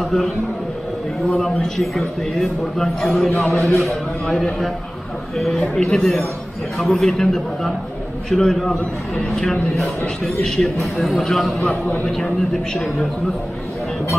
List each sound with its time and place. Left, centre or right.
0.0 s a man's voice: centre
1.4 s a man's voice: centre
3.3 s a man's voice: left
3.5 s a man's voice: centre
10.8 s a man's voice: centre